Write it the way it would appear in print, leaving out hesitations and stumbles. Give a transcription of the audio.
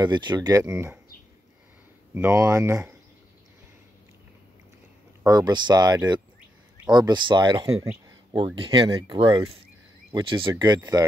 That you're getting non-herbicidal organic growth, which is a good thing.